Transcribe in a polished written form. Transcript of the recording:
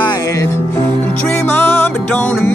Dream on, but don't.